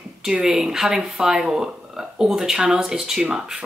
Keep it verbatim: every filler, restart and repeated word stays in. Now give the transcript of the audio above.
Doing, having five or all the channels is too much.